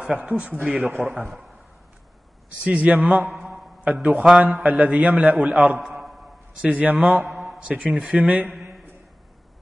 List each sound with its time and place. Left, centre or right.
0.0 s a man's voice: right
1.0 s a man's voice: right
2.6 s a man's voice: right
3.3 s a man's voice: centre
3.8 s a man's voice: right
5.8 s a sound: centre
6.6 s a man's voice: right
7.2 s a sound: centre
7.6 s a man's voice: centre